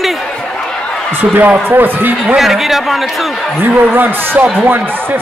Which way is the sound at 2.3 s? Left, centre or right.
Centre.